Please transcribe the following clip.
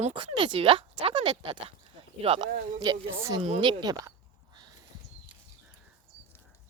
너무 큰데 지우야? 작은 애 따자. 이리 와봐. 예수님 해봐.